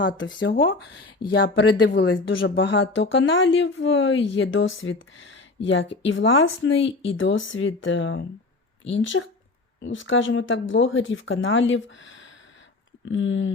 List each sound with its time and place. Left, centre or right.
0.6 s speech: left